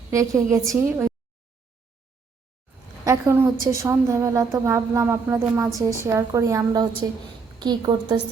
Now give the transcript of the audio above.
রেখে গেছি। এখন হচ্ছে সন্ধ্যাবেলা, তো ভাবলাম আপনাদের মাঝে শেয়ার করি আমরা হচ্ছে কি করতেছি।